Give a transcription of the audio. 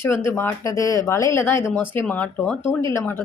வந்து மாட்டினது வலையில தான் இது மோஸ்ட்லி மாட்டும். தூண்டிலில் மாட்டுறது.